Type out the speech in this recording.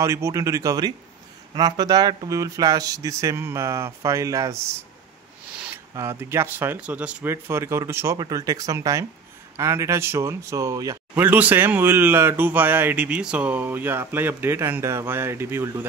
Reboot into recovery, and after that we will flash the same file as the GApps file. So just wait for recovery to show up. It will take some time, and it has shown. So yeah, we'll do same. We'll do via ADB. So yeah, apply update, and via ADB we'll do that.